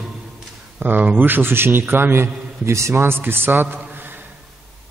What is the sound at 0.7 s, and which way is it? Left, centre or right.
A man's voice, right.